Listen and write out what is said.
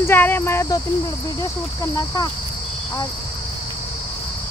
जा रहे हैं, हमारा 2-3 वीडियो शूट करना था और।